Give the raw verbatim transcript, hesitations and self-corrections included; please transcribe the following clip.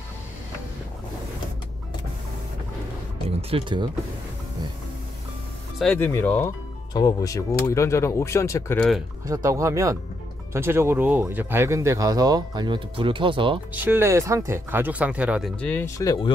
이건 틸트. 네. 사이드 미러 접어보시고 이런저런 옵션 체크를 하셨다고 하면 전체적으로 이제 밝은 데 가서 아니면 또 불을 켜서 실내 상태, 가죽 상태라든지 실내 오염.